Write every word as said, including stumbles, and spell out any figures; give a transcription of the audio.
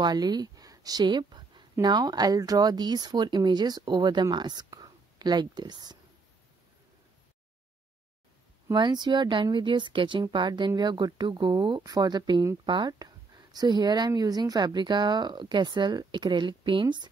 Warli shape. Now I'll draw these four images over the mask like this. Once you are done with your sketching part, then we are good to go for the paint part. So here I am using Faber-Castell acrylic paints.